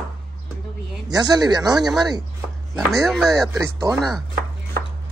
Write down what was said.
Ando bien. Ya se alivianó, doña Mari. La media tristona.